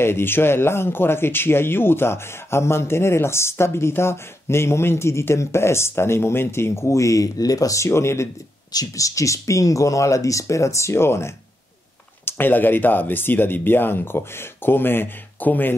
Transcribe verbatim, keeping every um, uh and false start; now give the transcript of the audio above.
Cioè l'ancora che ci aiuta a mantenere la stabilità nei momenti di tempesta, nei momenti in cui le passioni le, ci, ci spingono alla disperazione. E la carità vestita di bianco come, come